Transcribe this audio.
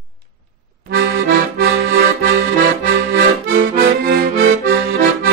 (no speech)